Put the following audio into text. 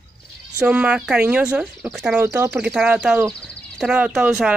Son más cariñosos los que están adoptados porque están adaptados a